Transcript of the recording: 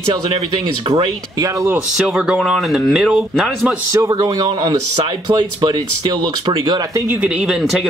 Details and everything is great. You got a little silver going on in the middle. Not as much silver going on on the side plates, but it still looks pretty good. I think you could even take it